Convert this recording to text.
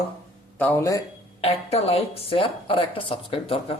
তাহলে একটা like, share আর একটা সাবস্ক্রাইব দরকার।